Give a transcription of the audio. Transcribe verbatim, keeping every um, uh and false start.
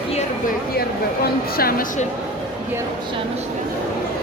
Герби, герби. Он Пшемишль, герб Пшемишля.